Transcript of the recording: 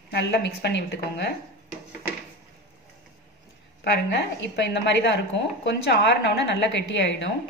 நல்லா மிக்ஸ் பண்ணி விட்டுக்கோங்க. பாருங்க, இப்போ இந்த மாதிரி தான் இருக்கும். கொஞ்சம் ஆறுனோடனே நல்லா கெட்டி ஆகிடும்.